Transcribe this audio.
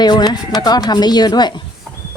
ร็วนะ แล้วก็ทำได้เยอะด้วย